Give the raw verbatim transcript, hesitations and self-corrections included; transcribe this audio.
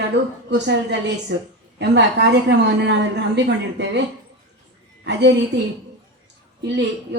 ಕುಸಲ್ದ ಲೇಸು ಎಂಬ ಕಾರ್ಯಕ್ರಮವನ್ನು ನಾವೆಲ್ಲರೂ ಹಮ್ಮಿಕೊಂಡಿರ್ತೇವೆ. ಅದೇ ರೀತಿ ಇಲ್ಲಿ.